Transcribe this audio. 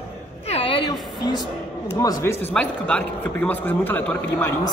É, aérea eu fiz algumas vezes, fiz mais do que o Dark, porque eu peguei umas coisas muito aleatórias, peguei Marincess.